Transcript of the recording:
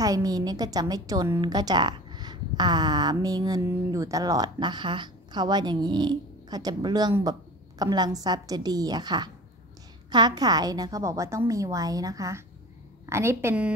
รมีนี่ก็จะไม่จนก็จะ มีเงินอยู่ตลอดนะคะเขาว่าอย่างนี้เขาจะเรื่องแบบกำลังทรัพย์จะดีอะค่ะ ค้าขายนะเขาบอกว่าต้องมีไว้นะคะ อันนี้เป็น